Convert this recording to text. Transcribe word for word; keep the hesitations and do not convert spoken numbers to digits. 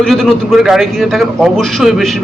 যদি নতুন করে গাড়ি কিনে থাকেন, অবশ্যই বেশি।